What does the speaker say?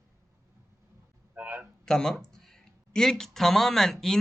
Evet. Tamam. İlk tamamen iğne